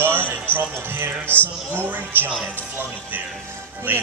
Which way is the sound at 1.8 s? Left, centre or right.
Right.